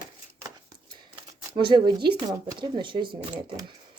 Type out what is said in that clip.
Можливо, дійсно вам потрібно щось змінити.